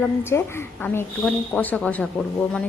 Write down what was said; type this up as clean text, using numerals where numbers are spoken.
যে আমি একটুখানি কষা কষা করব, মানে।